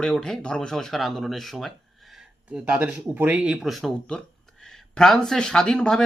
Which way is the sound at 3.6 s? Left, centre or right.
Centre.